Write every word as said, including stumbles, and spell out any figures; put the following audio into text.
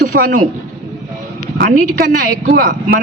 తుఫాను అన్నిటికన్నా ఎక్కువ మన.